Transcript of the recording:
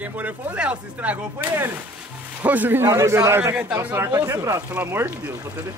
Quem molhou foi o Léo, se estragou foi ele. Olha o Juninho molhando a árvore. Meu celular tá quebrado, pelo amor de Deus. Vou até deixar.